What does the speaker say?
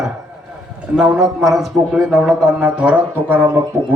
Navnath Maharaj Pokale, Navnath Anna Thorat, Tukaram Bappu.